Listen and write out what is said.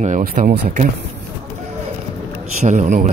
Nuevo estamos acá. Shalom.